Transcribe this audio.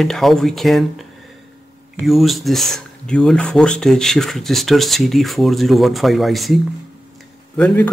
And how we can use this dual 4-stage shift register CD4015 IC. When we